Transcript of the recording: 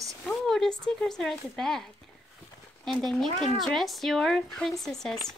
Oh, the stickers are at the back. And then you can dress your princesses.